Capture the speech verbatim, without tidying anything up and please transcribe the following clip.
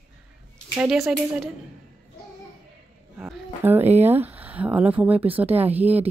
চাই দিয়া, চাই দিয়া, চাই দিয়া। আৰু এয়া অলপ সময় পিছতে আহিয়ে।